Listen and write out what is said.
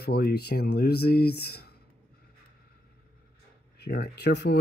You can lose these if you aren't careful.